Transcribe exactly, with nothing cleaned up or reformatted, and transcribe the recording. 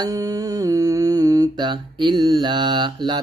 আনতা ইল্লা, লা।